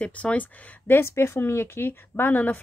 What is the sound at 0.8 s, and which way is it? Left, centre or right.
Speech, left.